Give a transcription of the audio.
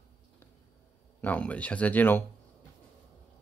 那我们下次再见喽。